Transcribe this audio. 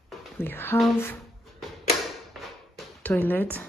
We have toilet.